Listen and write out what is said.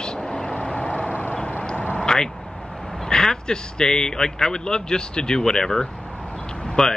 I have to stay, like, I would love just to do whatever, but